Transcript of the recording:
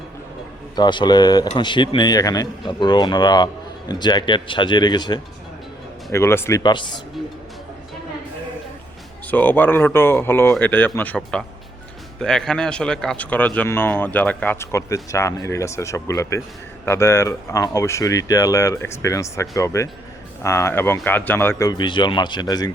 তা আসলে এখন শীত নেই এখানে, তারপরে ওনারা জ্যাকেট সাজিয়ে রেখেছে, এগুলো slippers. So overall হলো এটাই আপনার শপটা। তো এখানে আসলে কাজ করার জন্য যারা কাজ করতে চান এডিডাসের সবগুলোতে, তাদের অবশ্যই রিটেলের এক্সপিরিয়েন্স থাকতে হবে এবং কাজ জানা থাকতে হবে, ভিজুয়াল মার্চেন্ডাইজিং।